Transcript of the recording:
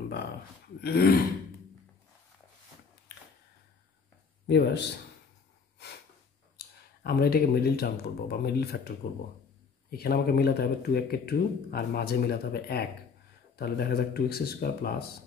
বা ভিউয়ার্স, আমরা এটাকে মিডল টার্ম করব বা মিডল ফ্যাক্টর করব। এখানে আমাকে মিলাতে হবে টু একে টু আর মাঝে মিলাতে হবে এক। তাহলে দেখা যাক, two x square plus.